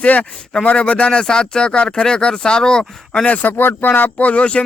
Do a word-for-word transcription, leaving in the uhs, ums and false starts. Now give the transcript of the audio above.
છે. તમારે બધાને સાથ સહકાર ખરેખર સારો અને સપોર્ટ પણ આપવો જોઈશે.